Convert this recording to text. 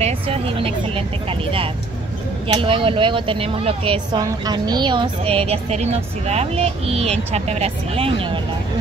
Precios y una excelente calidad. Ya luego tenemos lo que son anillos de acero inoxidable y enchape brasileño, ¿verdad?